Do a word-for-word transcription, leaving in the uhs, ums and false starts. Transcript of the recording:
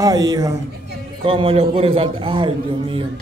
Ay, hija, cómo le ocurre saltar. Ay, Dios mío.